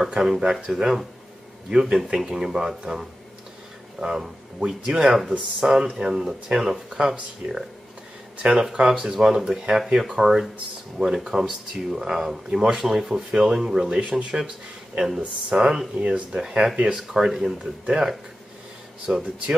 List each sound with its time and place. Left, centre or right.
0.0 s speech: centre
13.8 s speech: right
14.9 s speech: right
15.5 s speech: centre
19.1 s speech: right